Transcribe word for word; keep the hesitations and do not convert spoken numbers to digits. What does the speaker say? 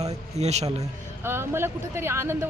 यश आलं आहे? अ, मला कुठेतरी आनंद.